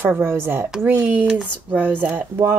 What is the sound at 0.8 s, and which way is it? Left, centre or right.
Speech, right.